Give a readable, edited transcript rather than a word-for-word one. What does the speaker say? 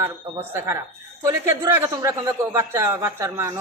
অবস্থা খারাপ। তাহলে কে দূর আগে তোমরা কমে বাচ্চার মা।